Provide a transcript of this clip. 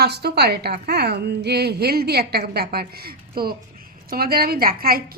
স্বাস্থ্যকর এটা, হ্যাঁ, যে হেলদি একটা ব্যাপার। তো তোমাদের আমি দেখাই।